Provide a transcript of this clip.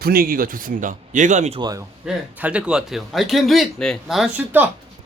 분위기가 좋습니다. 예감이 좋아요. 예. 잘 될 것 같아요. I can do it. 네. 난 할 수 있다.